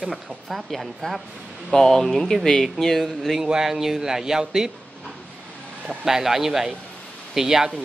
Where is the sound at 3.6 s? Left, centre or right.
Centre.